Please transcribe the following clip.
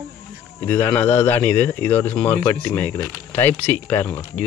இதுதான், அதாவது தான் இது. இது ஒரு சும்மா ஒரு பெட்டி மாதிரி கிடக்கு. டைப் சி பாருங்க.